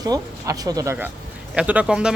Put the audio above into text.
800 টাকা। এতটা কম দামে।